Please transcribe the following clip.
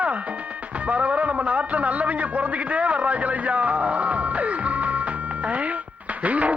வர வர நம்ம நாட்டுல நல்லவங்க குறைஞ்சுக்கிட்டே வர்றாங்க ஐயா.